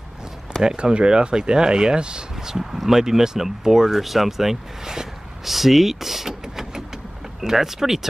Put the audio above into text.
That comes right off like that, I guess. It might be missing a board or something. Seat. That's pretty